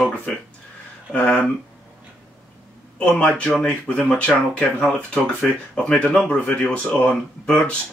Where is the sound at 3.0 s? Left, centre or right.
Centre.